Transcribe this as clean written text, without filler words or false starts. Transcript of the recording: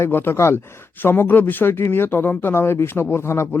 গতকাল সমগ্র বিষয়টি নিয়ে তদন্ত নামে বিষ্ণুপুর থানা পুলিশ।